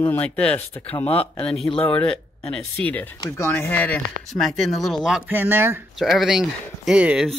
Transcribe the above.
Like this to come up, and then he lowered it and it's seated. We've gone ahead and smacked in the little lock pin there. So everything is